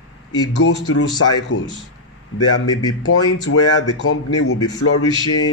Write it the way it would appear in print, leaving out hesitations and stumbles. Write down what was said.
It goes through cycles. There may be points where the company will be flourishing.